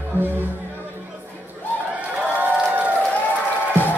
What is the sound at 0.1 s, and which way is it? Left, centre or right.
Speech, left.